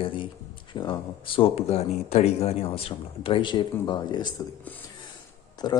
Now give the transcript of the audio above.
అది సోప్ కానీ తడి కానీ అవసరం లేదు. డ్రై షేపింగ్ బాగా చేస్తుంది. తర్వాత.